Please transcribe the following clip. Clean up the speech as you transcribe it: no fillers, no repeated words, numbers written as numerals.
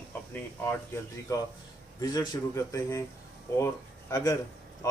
अपनी art gallery का visit शुरू करते हैं। और अगर